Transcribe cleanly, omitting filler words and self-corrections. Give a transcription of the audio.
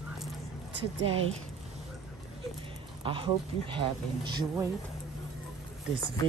Today, I hope you have enjoyed this video.